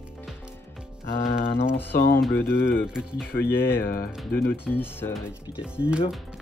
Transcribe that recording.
Un ensemble de petits feuillets de notices explicatives.